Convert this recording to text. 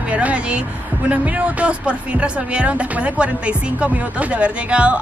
Estuvieron allí unos minutos, por fin resolvieron después de 45 minutos de haber llegado.